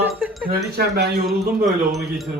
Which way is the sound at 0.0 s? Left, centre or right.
Centre.